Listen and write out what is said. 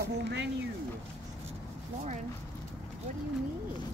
Whole menu. Lauren, what do you need?